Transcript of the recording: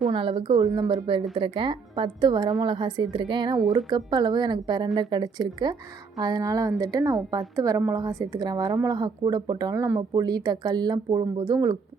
Spoon அளவுக்கு உளுந்தம்பருப்பு எடுத்திருக்கேன். 10 வரமிளகா சேர்த்துருக்கேன். ஏன்னா ஒரு கப் அளவு எனக்கு பிரண்டை கிடச்சிருக்கு. அதனால் வந்துட்டு நான் 10 வரமிளகா சேர்த்துக்கிறேன். வரமிளகா கூட போட்டாலும் நம்ம புளி தக்காளிலாம் போடும்போது உங்களுக்கு.